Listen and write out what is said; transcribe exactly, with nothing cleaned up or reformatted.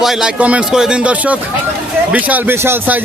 সবাই like comments করে দিন দর্শক। বিশাল বিশাল সাইজ।